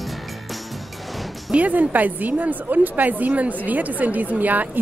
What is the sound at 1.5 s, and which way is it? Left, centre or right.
A woman's voice, right.